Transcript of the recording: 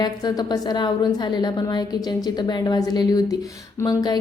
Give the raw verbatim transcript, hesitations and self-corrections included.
बॅगचा तर पसारा आवरून झालेला, पण माझ्या किचनची तर बँड वाजलेली होती. मग काय.